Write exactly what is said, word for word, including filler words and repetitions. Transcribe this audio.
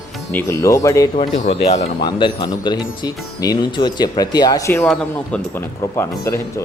నీకు లోబడేటువంటి హృదయాలను మా అందరికి అనుగ్రహించి, నీ నుంచి వచ్చే ప్రతి ఆశీర్వాదంను పొందుకునే కృప అనుగ్రహించ.